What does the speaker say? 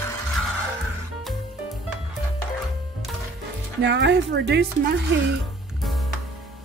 Now I have reduced my heat.